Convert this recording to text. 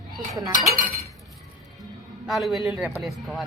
చూసుకున్నాక 4 వెల్లుల్లి రెప్పలు వేసుకోవాలి.